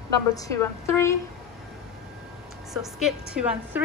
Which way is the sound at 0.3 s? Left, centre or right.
Centre.